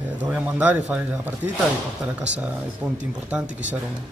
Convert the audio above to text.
Dobbiamo andare a fare la partita e portare a casa i punti importanti che servono.